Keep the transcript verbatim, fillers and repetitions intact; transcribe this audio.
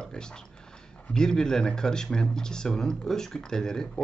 Arkadaşlar. Birbirlerine karışmayan iki sıvının öz kütleleri.